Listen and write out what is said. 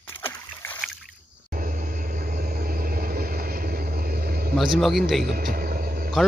마지막인데 이거.